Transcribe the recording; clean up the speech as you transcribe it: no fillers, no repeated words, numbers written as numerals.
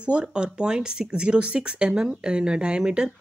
or 0.06 mm in diameter.